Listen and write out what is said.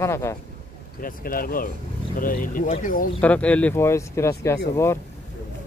Qanaqa? Kraskalar bor. 40-50. 40-50% kraskasi bor.